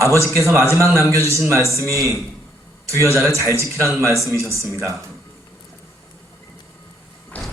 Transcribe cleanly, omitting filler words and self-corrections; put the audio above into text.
아버지께서 마지막 남겨주신 말씀이 두 여자를 잘 지키라는 말씀이셨습니다.